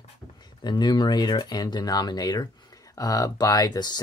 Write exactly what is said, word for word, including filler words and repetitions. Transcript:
the numerator and denominator uh, by the